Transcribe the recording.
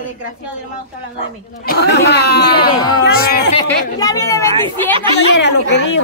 Desgraciado hermano está hablando de mí. Ya viene bendiciendo. Mira lo que dijo.